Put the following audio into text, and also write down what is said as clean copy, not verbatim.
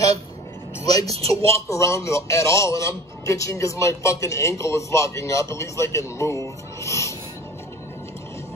Have legs to walk around at all, and I'm bitching because my fucking ankle is locking up. At least I can move.